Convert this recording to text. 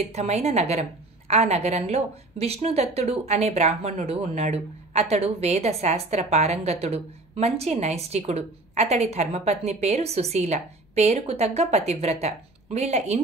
ప్రసిద్ధమైన నగరం. ఆ నగరంలో విష్ణుదత్తుడు అనే బ్రాహ్మణుడు ఉన్నాడు. అతడు వేద శాస్త్ర పారంగతుడు, మంచి నైష్టికుడు. అతడి ధర్మపత్ని పేరు సుశీల, పేరుకు తగ్గ పతివ్రత. వీళ్ళ